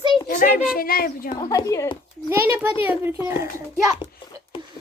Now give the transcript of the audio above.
Ya ben bir şeyler yapacağım. Hayır. Zeynep, hadi öbürküne geçelim. Ya.